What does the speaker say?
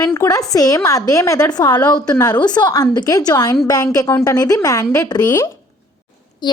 కూడా సేమ్ అదే method follow అవుతున్నారు. సో అందుకే joint bank account అనేది మ్యాండేటరీ.